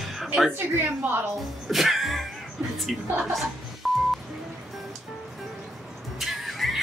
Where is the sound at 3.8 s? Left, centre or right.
Centre.